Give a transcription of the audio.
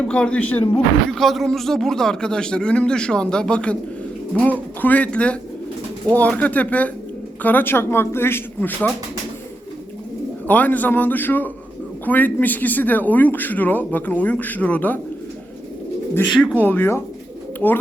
Kardeşlerim, bugünkü kadromuz da burada arkadaşlar. Önümde şu anda bakın, bu kuvvetle o arka tepe kara çakmaklı eş tutmuşlar. Aynı zamanda şu Kuveyt miskisi de oyun kuşudur o. Bakın oyun kuşudur o da. Dişi kovalıyor. Orada.